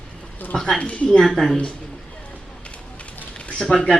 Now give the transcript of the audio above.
Pakaiingatan sapagkat